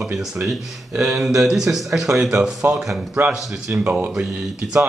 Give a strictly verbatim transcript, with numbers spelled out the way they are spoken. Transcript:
Obviously. And uh, this is actually the Falcon brushed gimbal we designed.